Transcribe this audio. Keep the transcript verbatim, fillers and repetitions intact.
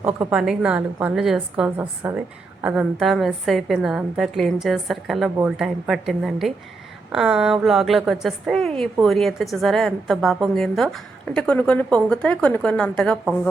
ఒక పనికి నాలుగు పనులు చేసుకోవాల్సి వస్తుంది. అదంతా మెస్ అయిపోయింది. అదంతా క్లీన్ చేసేసరికల్లా బోల్డు టైం పట్టిందండి. వ్లాగ్లోకి వచ్చేస్తే ఈ పూరి అయితే చూసారా ఎంత బాగా పొంగిందో. అంటే కొన్ని కొన్ని పొంగుతాయి, కొన్ని కొన్ని అంతగా పొంగవు.